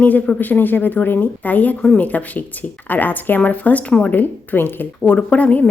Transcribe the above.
নিজের প্রফেশন হিসেবে ধরে নিই, তাই এখন মেকআপ শিখছি। আর আজকে আমার first model twinkle, ওর উপর আমি।